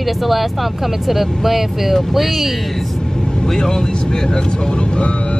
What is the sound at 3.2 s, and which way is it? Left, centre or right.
Speech, left.